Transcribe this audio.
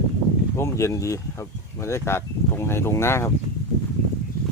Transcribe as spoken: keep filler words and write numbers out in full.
ร่มเย็นดีครับบรรยากาศตรงไหนตรงหน้าครับ